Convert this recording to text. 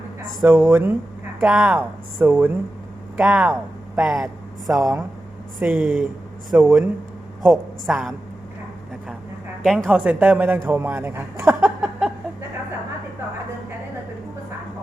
นะคะ 0909824063 ค่ะ นะครับ นะคะ แก๊ง call center ไม่ต้องโทรมานะครับ นะคะสามารถติดต่ออาเดิมแท้ได้เลยเป็นผู้ประสานของ